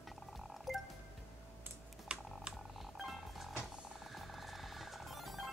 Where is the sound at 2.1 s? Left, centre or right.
Centre.